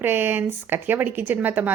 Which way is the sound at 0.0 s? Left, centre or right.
Right.